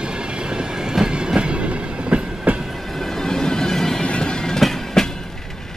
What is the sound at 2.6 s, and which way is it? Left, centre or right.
Train, centre.